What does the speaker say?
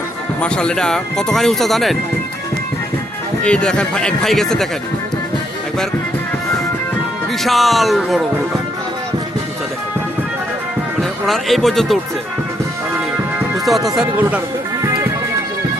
Martial, এটা কতখানি উঁচা জানেন? এই দেখেন এক ভাই গেছে, দেখেন একবার বিশাল বড় গরুটা উঁচা দেখেন, মানে ওনার এই পর্যন্ত উঠছে, তার মানে বুঝতে পারতেছেন গরুটার।